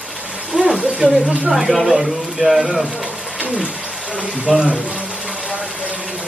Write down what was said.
निगालोहरू ल्याएर बनाएको।